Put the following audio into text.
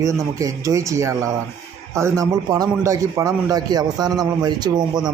നമുക്ക് എൻജോയ് ചെയ്യാനുള്ളതാണ്. അത് നമ്മൾ പണമുണ്ടാക്കി പണമുണ്ടാക്കി അവസാനം നമ്മൾ മരിച്ചു പോകുമ്പോൾ.